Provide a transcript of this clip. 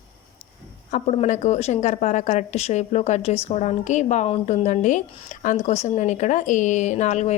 అప్పుడు మనకు శంకరపార కరెక్ట్ షేప్లో కట్ చేసుకోవడానికి బాగుంటుందండి. అందుకోసం నేను ఇక్కడ ఈ నాలుగు.